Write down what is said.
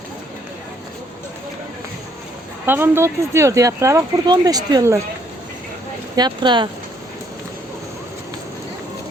Babam da 30 diyordu yaprağa. Bak burada 15 diyorlar. Yaprağı.